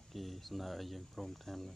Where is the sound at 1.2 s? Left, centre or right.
Centre.